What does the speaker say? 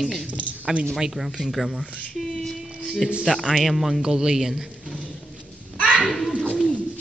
I mean, my grandpa and grandma. It's the I am Mongolian.